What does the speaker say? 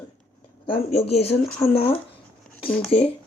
그 다음 여기에선 하나, 두 개,